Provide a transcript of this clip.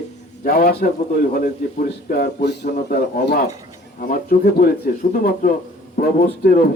যাওয়া আসার পথে ওই হলের যে পরিষ্কার পরিচ্ছন্নতার অভাব আমার চোখে পড়েছে, শুধুমাত্র প্রভোস্টের।